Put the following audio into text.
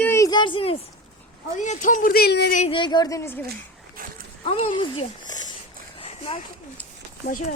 Videoyu izlersiniz. Alina tam burada eline değdi gördüğünüz gibi. Ama omuz diyor. Başı ver.